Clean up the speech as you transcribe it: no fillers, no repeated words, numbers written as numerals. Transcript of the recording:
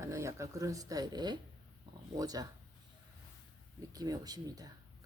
약간 그런 스타일의 모자 느낌의 옷입니다.